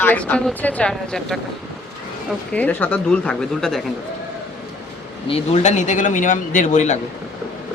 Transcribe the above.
নেকলেসটা হচ্ছে 4000 টাকা। ওকে। এটার সাথে দুল থাকবে, দুলটা দেখেন তো। এই দুলটা নিতে গেলে মিনিমাম 1.5 ভরি লাগবে।